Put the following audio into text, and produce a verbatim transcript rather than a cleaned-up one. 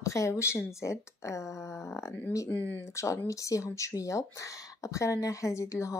Après واش نزيد؟ آه شغل نميكسيهم شوية. Après راني راح نزيد لهم.